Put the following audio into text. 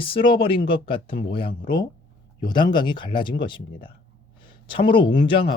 쓸어버린 것 같은 모양으로 요단강이 갈라진 것입니다. 참으로 웅장하고.